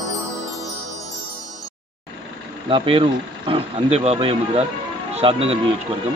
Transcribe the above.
నా పేరు అందే బాబయ్య ముదిరాజ్, షాద్నగర్ నియోజకవర్గం.